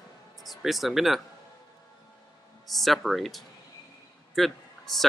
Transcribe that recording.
So basically I'm going to separate a good section.